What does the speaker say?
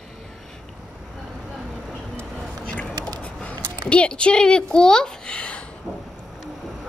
Червяков.